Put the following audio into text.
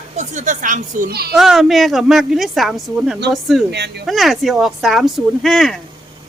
บ่ซื้อแต่30 เออแม่ก็มักอยู่ใน30หันบ่ซื้อ แม่นอยู่ มันน่าสิออก305